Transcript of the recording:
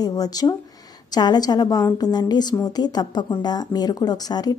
ఇవ్వచ్చు. చాలా చాలా బాగుంటుందండి స్మూతీ. తప్పకుండా మీరు కూడా ఒకసారి.